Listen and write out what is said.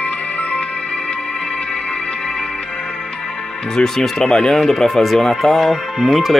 Os ursinhos trabalhando para fazer o Natal, muito legal.